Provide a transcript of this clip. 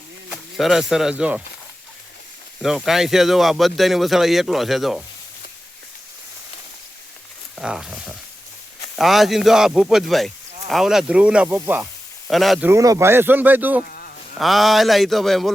સરસ સરસ. જો જો કાંઈ છે, જો આ બધાની વસાળા એકલો છે જો. હા હા હા. આ છે જો આ ભૂપતભાઈ, આ ઓલા ધ્રુવના પપ્પા અને આ ધ્રુવનો ભાઈ છો ને ભાઈ તું? હા, એટલે એ તો ભાઈ બોલો.